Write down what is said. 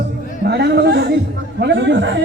ಬಾಡ್ಯಾನ ಮಗ ಹೋಗಿ.